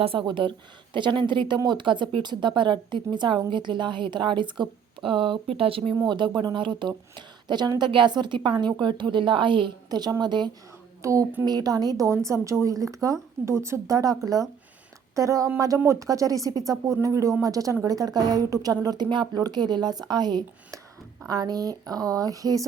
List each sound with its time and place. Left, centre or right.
0.2 s a woman's voice: right
7.8 s a woman's voice: right
11.0 s speech: right
11.4 s a woman's voice: right